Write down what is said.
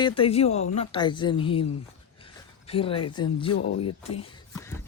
येतंय जीवाव नटायचं आणि हिन फिरायचं आणि जीवाव येते.